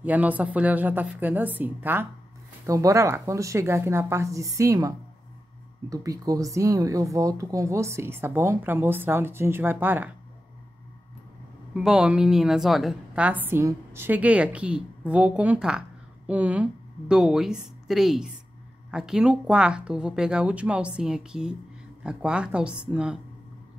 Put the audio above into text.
E a nossa folha ela já tá ficando assim, tá? Então, bora lá. Quando chegar aqui na parte de cima do picorzinho, eu volto com vocês, tá bom? Pra mostrar onde a gente vai parar. Bom, meninas, olha, tá assim. Cheguei aqui, vou contar. 1, 2, 3. Aqui no quarto, eu vou pegar a última alcinha aqui, a quarta alcinha.